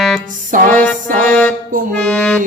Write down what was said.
সা সা কোমল।